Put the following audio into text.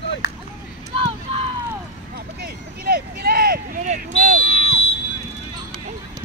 Pergi, pergi, Le, pergi, Le. Turun, turun.